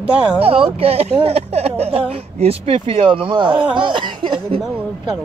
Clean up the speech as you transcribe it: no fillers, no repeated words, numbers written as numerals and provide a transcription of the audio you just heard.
Down. Oh, okay. Yeah, down. Get spiffy on them, huh? Uh-huh. I remember trying to.